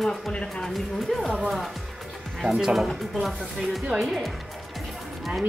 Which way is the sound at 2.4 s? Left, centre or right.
Centre.